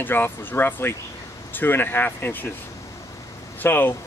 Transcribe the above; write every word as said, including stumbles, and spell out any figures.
Off was roughly two and a half inches. So.